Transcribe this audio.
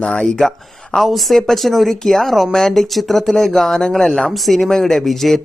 നായിക. ഔസേപ്പച്ചൻ ഒരുക്കിയ റൊമാൻറ്റിക് ചിത്രത്തിലെ ഗാനങ്ങളെല്ലാം സിനിമയുടെ വിജയത്തിൽ.